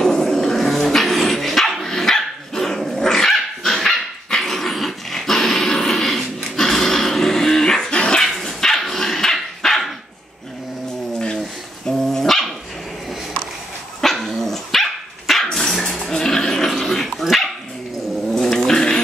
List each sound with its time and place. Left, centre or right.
0.0 s dog: centre
8.2 s dog: centre
11.1 s a sound: centre
11.9 s dog: centre
14.0 s dog: centre
18.3 s cat: centre